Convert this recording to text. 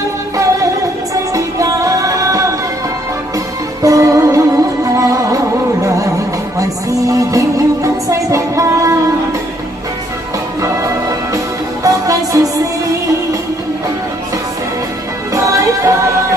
分真與假，到後來還是要今世同下，不計說聲愛。